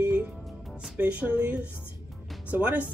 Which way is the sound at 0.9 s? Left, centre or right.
Right.